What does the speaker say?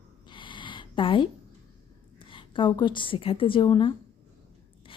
তাই কাউকে শেখাতে যেও না।